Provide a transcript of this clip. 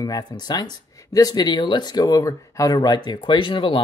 Math and Science. In this video, let's go over how to write the equation of a line.